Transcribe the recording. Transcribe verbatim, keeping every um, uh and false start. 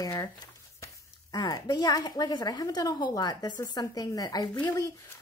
Uh, but yeah, I, like I said, I haven't done a whole lot. This is something that I really,